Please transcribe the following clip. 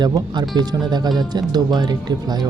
যাব। আর পেছনে দেখা যাচ্ছে দুবাইয়ের একটি ফ্লাইওভার।